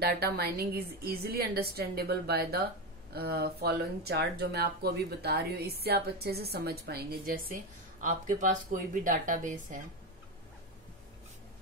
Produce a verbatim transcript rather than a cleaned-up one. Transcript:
Data mining is easily understandable by the following chart जो मैं आपको अभी बता रही हूँ, इससे आप अच्छे से समझ पाएंगे। जैसे आपके पास कोई भी डाटाबेस है।